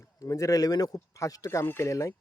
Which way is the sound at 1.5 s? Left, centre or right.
Left.